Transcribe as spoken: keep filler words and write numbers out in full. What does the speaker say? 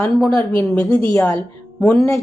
அன்புணர்வின் மிகுதியால் முன்ன.